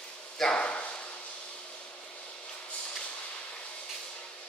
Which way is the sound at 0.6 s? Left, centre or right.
Left.